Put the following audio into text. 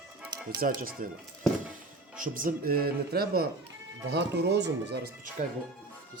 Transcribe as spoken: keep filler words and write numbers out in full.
Оця частина. Щоб за- е, не треба багато розуму. Зараз почекай, бо.